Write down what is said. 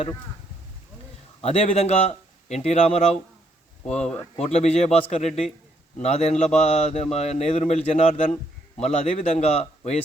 అదేవిధంగా ఎన్టీ రామారావు, కోట్ల విజయభాస్కర్ రెడ్డి, నాదెండ్ల నేదురుమల్లి జనార్దన్, మళ్ళీ అదేవిధంగా వైఎస్.